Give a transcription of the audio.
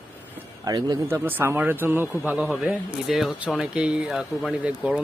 আর এগুলো কিন্তু আপনার সামারের জন্য খুব ভালো হবে। ঈদে হচ্ছে অনেকেই কুরবানিতে গরম।